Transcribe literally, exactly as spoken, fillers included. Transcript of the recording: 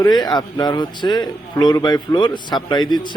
আপনার হচ্ছে floor by floor supply দিচ্ছে।